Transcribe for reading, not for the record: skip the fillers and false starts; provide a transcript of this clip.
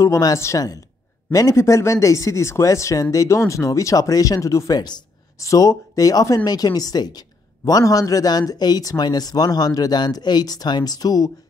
TurboMath channel. Many people, when they see this question, they don't know which operation to do first. So they often make a mistake. 108 minus 108 times 2.